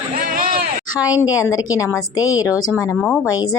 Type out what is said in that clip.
Hi అండి, అందరికీ నమస్తే. ఈరోజు మనము వైజాగ్.